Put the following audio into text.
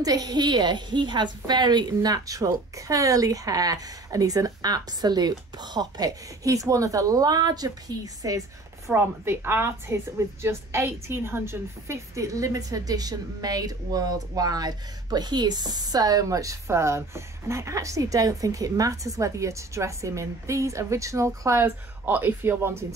Under here, he has very natural curly hair and he's an absolute poppet. He's one of the larger pieces from the artist with just 1,850 limited edition made worldwide. But he is so much fun. And I actually don't think it matters whether you're to dress him in these original clothes or if you're wanting